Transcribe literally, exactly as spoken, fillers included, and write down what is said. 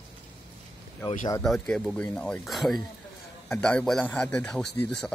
Yo, shoutout kay Bugoy na Koy Koy. Ang dami palang haunted house dito sa